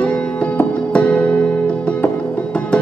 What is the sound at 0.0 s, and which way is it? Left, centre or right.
Music, left.